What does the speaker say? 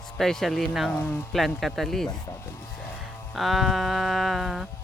Especially ng Plant Catalyst. Plant Catalyst.